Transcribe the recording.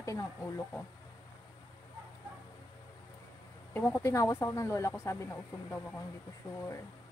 Ng ulo ko. Ewan ko, tinawas ako ng lola ko, sabi na usog daw ako, hindi ko sure.